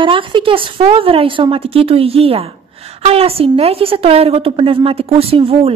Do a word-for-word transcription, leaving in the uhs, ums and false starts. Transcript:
Διαταράχθηκε σφόδρα η σωματική του υγεία, αλλά συνέχισε το έργο του πνευματικού συμβούλου.